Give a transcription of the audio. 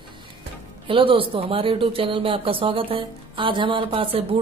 Hello दोस्तों, हमारे YouTube channel में आपका स्वागत है। आज हमारे पास है बूट।